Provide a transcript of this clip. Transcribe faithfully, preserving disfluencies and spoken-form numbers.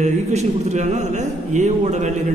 Equation கொடுத்துருக்காங்க. அதில் ஏவோட வேல்யூ.